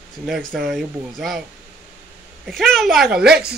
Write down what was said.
Till next time, your boy's out. And kind of like Alexis.